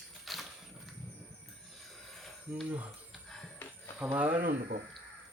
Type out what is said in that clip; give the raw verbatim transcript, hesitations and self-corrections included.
സമാധാനമുണ്ട് ഇപ്പോൾ.